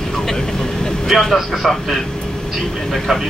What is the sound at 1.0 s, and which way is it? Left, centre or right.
Speech, centre.